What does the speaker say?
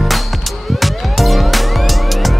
(no speech)